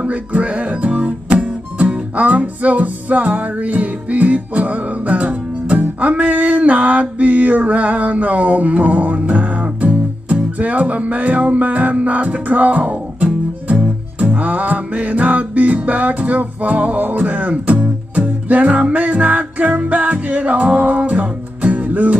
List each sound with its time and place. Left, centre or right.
0.0 s music: right